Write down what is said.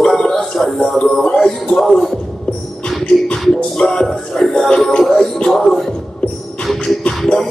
About us right now, girl, where you going? It's about us right now, girl, where you going?